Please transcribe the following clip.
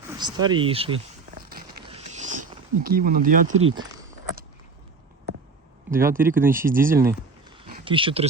Старіший. Який воно, 9 рік. 9 рік, 1,6 дизельний. 1300.